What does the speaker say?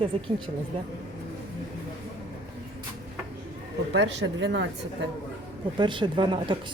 Закінчилась, да? По-перше, 12. По-перше, 12. Так.